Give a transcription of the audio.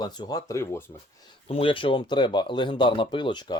Ланцюга 3 восьмих. Тому, якщо вам треба легендарна пилочка,